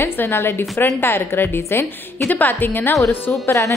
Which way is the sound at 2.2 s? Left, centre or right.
Left.